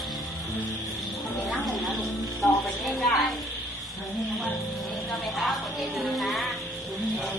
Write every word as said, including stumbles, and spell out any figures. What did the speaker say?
มันเป็นร่างหมูนะลูกลองไปได้ได้ นี่ก็ไปหาคนเองนะ